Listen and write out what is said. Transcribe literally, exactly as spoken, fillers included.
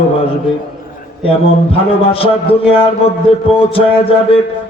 ভালোবাসবে, এমন ভালোবাসা দুনিয়ার মধ্যে পৌঁছায় যাবে।